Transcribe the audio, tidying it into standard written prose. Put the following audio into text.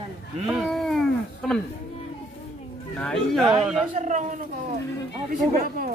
Temen. Nah iya. Iya serong ngono kok. Apa kok?